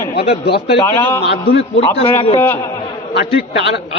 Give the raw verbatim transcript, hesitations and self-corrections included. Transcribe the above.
অর্থাৎ দশ তারিখ থেকে তারা মাধ্যমিক পরীক্ষা শুরু আপনার একটা হচ্ছে, আর ঠিক তার।